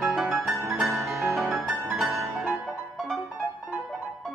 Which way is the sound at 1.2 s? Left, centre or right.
Right.